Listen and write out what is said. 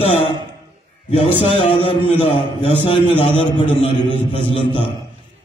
వ్యవసాయం మీద ఆధారపడి ఉన్నారు ఈరోజు ప్రజలంతా.